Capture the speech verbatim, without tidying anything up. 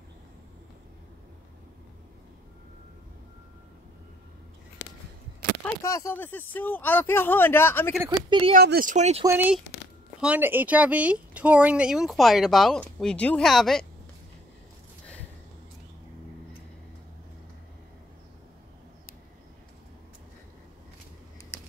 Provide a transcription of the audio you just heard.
Hi Castle, this is Sue, AutoField Honda. I'm making a quick video of this twenty twenty Honda H R V Touring that you inquired about. We do have it.